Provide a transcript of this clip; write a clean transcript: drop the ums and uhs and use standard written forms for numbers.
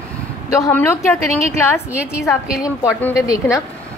तो हम लोग क्या करेंगे क्लास, ये चीज़ आपके लिए इंपॉर्टेंट है देखना।